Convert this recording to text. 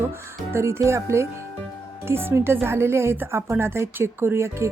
तर इथे आपले 30 मिनटं झालेले आहेत. आपण आता चेक करूया केक.